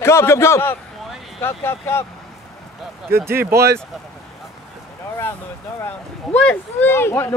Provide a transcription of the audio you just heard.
Come, come, come. Cup, cup, cup. Good D, boys. No round, Lewis, no round. Wesley! What?